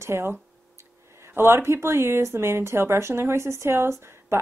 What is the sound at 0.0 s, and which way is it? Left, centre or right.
Speech, right.